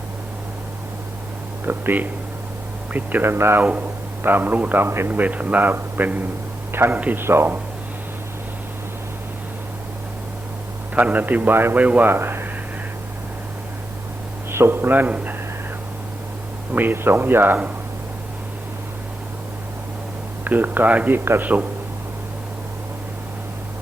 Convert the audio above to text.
สติ พิจารณา ตามรู้ตามเห็นเวทนาเป็นชั้นที่สอง ท่านอธิบายไว้ว่า สุขนั้น มีสองอย่าง คือกายิกสุข